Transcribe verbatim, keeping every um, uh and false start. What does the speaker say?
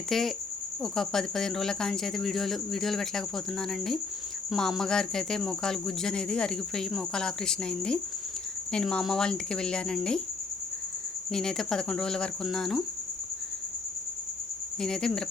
అయితే ఒక పది పదిహేను రోజుల కాంచి అయితే వీడియోలు వీడియోలు పెట్టలేకపోతున్నానండి. మా అమ్మగారికి అయితే మోకాలు గుజ్జు అనేది అరిగిపోయి మోకాలు ఆపరేషన్ అయింది. నేను మా అమ్మ వాళ్ళ ఇంటికి వెళ్ళానండి. నేనైతే పదకొండు రోజుల వరకు ఉన్నాను. నేనైతే మిరప.